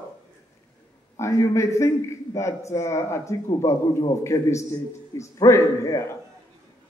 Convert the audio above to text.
And you may think that Atiku Bagudu of Kebbi State is praying here.